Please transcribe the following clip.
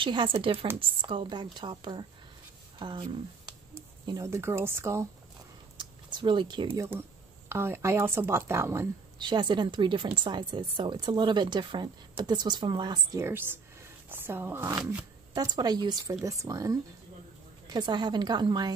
She has a different skull bag topper, you know, the Girlskull. It's really cute. I also bought that one. She has it in 3 different sizes, so it's a little bit different, but this was from last year's. So that's what I used for this one, because I haven't gotten my